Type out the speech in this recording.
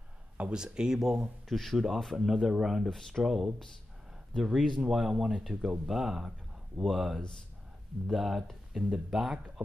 I was able to shoot off another round of strobes. The reason why I wanted to go back was that in the back of